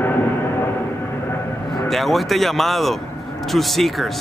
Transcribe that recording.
Te hago este llamado, Truth Seekers.